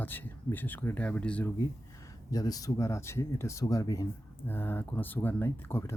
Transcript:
আছে, বিশেষ করে ডায়াবেটিস রোগী যাদের সুগার আছে, এটা সুগারবিহীন, কোনো সুগার নাই কফিটা।